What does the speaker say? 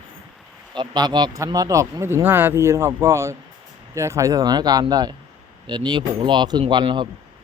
ถอดปากออกขันน็อตออกไม่ถึง5 นาทีนะครับ ก็ แก้ไขสถานการณ์ได้ แต่นี้โหรอครึ่งวันแล้วครับ